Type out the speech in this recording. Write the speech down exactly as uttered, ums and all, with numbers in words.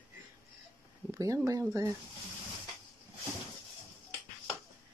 Буян, баян, зая.